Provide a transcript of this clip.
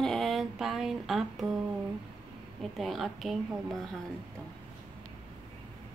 And pineapple. Ito yung aking humahan to.